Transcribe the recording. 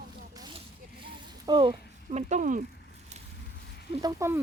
โอ้ มันต้องต้น